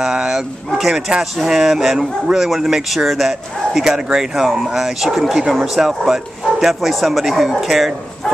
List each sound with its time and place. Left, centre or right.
0.0 s speech: centre